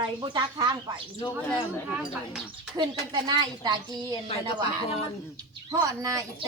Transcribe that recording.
บ่จักทางไป ลงแล้ว ขึ้นตั้งแต่หน้าอีตากีอันนั้นน่ะว่า ฮอดหน้าอี